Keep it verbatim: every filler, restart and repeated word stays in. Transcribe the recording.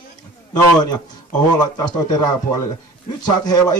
Noin, ja oho, laittaa toi teräpuolelle. Nyt saat heillä.